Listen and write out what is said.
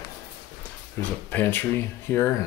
There's a pantry here.